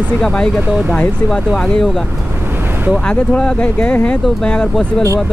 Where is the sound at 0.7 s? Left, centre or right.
Centre.